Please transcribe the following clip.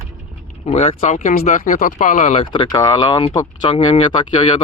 Bo jak całkiem zdechnie, to odpalę elektryka, ale on podciągnie mnie taki o jeden.